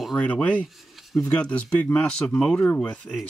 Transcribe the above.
Right away, we've got this big massive motor with a